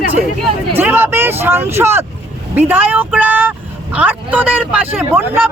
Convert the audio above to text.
যেভাবে সাংসদ বিধায়করা আর্তদের পাশে, বন্যা।